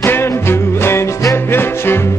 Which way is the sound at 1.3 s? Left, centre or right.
Left.